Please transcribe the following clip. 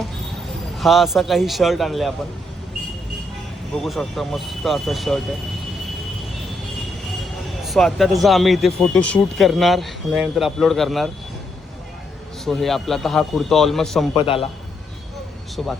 हा असा काही शर्ट आणले आपण, बघू शकता, मस्त असा शर्ट आहे. सो आता त्याचा आम्ही इथे फोटो शूट करणार आणि नंतर अपलोड करणार. सो हे आपला आता हा कुर्ता ऑलमोस्ट संपत आला. सो बाकी.